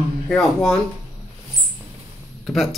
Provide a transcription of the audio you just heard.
Yeah, one. Go back.